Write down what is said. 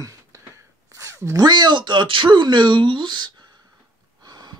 Real true news.